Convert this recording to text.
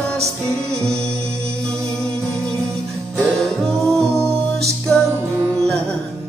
Pasti teruskanlah.